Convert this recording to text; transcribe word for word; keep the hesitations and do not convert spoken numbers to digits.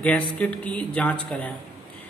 Gasket की जांच करें।